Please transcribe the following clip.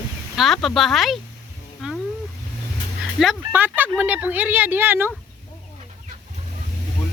Ha, pabahay? Ah. Lab, patag man na pong area diha, no?